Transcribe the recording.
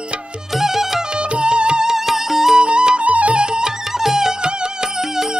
(no speech)